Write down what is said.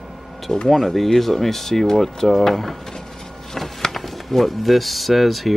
To one of these, let me see what this says here.